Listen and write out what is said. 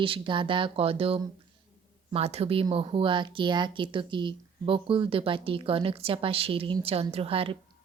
গাঁদা, কদম, মাধবী, মহুয়া, কেয়া, কেতকী, বকুল দোপাটি, কনকচাপা, শিরিন, চন্দ্রহার।